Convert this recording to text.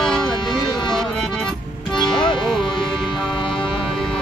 દિલમાં.